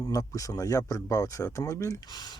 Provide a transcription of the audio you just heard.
Написано: "Я придбав цей автомобіль.